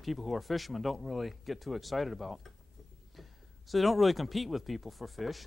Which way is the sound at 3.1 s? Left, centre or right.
Centre.